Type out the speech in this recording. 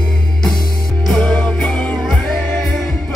Purple rain.